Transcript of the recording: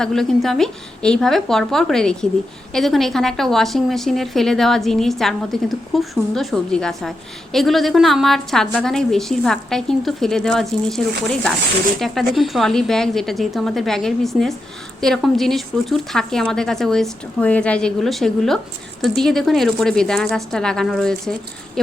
কিন্তু আমি এইভাবে পরপর করে রেখে দিই। এই দেখুন এখানে একটা ওয়াশিং মেশিনের ফেলে দেওয়া জিনিস, যার মধ্যে কিন্তু খুব সুন্দর সবজি গাছ হয়। এগুলো দেখুন আমার ছাদ বাগানে বেশিরভাগটাই কিন্তু ফেলে দেওয়া জিনিসের উপরেই গাছ তৈরি। এটা একটা দেখুন ট্রলি ব্যাগ, যেটা যেহেতু আমাদের ব্যাগের বিজনেস, তো এরকম জিনিস প্রচুর থাকে আমাদের কাছে, ওয়েস্ট হয়ে যায় যেগুলো, সেগুলো তো দিয়ে দেখুন এর উপরে বেদানা গাছটা লাগানো রয়েছে।